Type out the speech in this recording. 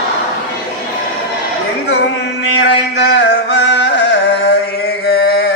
எங்கும் நிறைந்தவர் ஏக.